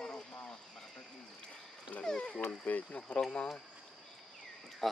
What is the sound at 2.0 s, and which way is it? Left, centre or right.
Speech, left.